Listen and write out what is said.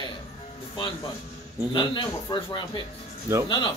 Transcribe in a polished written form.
The Fun Bunch. None of them were first round picks. Nope. None of them.